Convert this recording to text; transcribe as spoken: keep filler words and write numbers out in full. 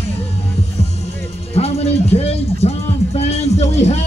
How many K-Tom fans do we have?